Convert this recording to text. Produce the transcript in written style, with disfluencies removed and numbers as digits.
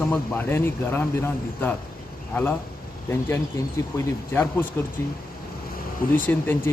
समज भाड्यांनी घरां बिरां दितात जाल्यार तेंच्यांनी तेंची पयली विचारपूस करची, पुलिशेन तेंची.